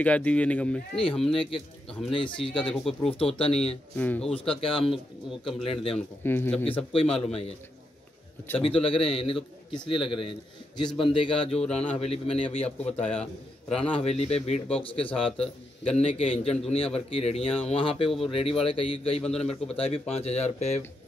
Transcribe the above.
शिकायत दी हुई है निगम में? नहीं, हमने इस चीज़ का देखो कोई प्रूफ तो होता नहीं है, तो उसका क्या हम वो कंप्लेंट दें उनको, जबकि सबको ही मालूम है ये। अच्छा। तभी तो लग रहे हैं, नहीं तो किस लिए लग रहे हैं। जिस बंदे का जो राणा हवेली पे मैंने अभी आपको बताया, राणा हवेली पे बीट बॉक्स के साथ गन्ने के इंजन, दुनिया भर की रेड़ियाँ, वहाँ पे वो रेड़ी वाले कई कई बंदों ने मेरे को बताया भी 5000 रुपये।